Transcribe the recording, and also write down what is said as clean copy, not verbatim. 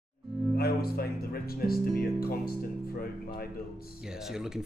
I always find the richness to be a constant throughout my builds. Yeah, so you're looking